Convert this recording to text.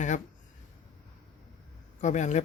นะครับ ก็เป็นอันเรียบ